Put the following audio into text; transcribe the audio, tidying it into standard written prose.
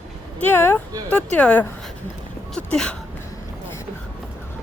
뛰어요? 또 뛰어요. 또 뛰어.